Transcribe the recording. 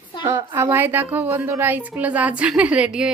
ভাই দেখো বন্ধুরা, স্কুলে যাওয়ার জন্য রেডি।